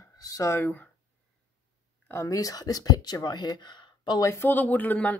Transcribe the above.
So, this picture right here. By the way, for the Woodland